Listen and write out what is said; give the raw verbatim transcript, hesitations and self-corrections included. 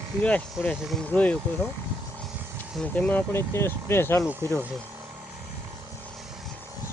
પીળાશ પડે છે, તમે જોઈ શકો છો. અને તેમાં આપણે અત્યારે સ્પ્રે ચાલુ કર્યો છે.